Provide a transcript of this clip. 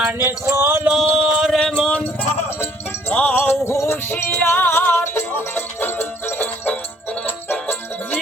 চলো রে মন, হও হুশিয়ার।